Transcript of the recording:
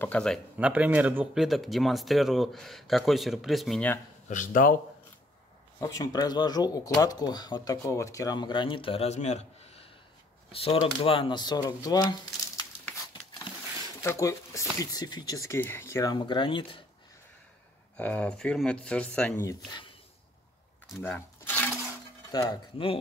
Показать. На примере двух плиток демонстрирую, какой сюрприз меня ждал. В общем, произвожу укладку вот такого вот керамогранита. Размер 42 на 42. Такой специфический керамогранит фирмы Церсанит. Да. Так, ну,